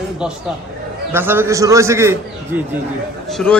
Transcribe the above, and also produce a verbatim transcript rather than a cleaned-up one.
দশটা। বেচা বিক্রি শুরু হয়েছে কি? জি জি জি। শুরু।